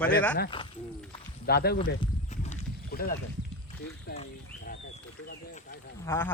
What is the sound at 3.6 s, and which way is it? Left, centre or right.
Rowboat, left.